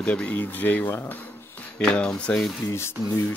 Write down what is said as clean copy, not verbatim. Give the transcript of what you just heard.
WWE JRock. You know what I'm saying? These new